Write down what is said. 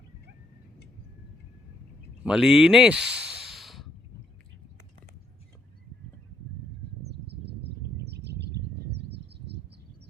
Malinis.